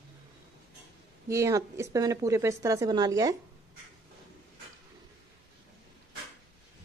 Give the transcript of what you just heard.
ये यहाँ इस पे मैंने पूरे पे इस तरह से बना लिया है।